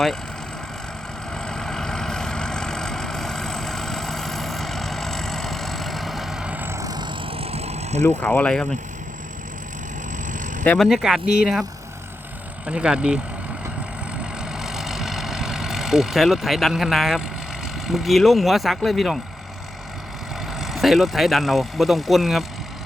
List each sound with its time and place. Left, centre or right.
1.3 s vehicle: centre
6.7 s vehicle: right
8.0 s speech: left
10.8 s speech: centre
12.6 s speech: centre
14.5 s vehicle: centre
17.8 s speech: centre
20.6 s speech: centre